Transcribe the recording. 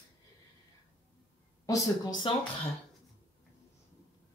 On se concentre.